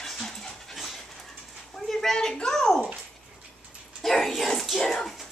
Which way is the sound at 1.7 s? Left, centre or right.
Centre.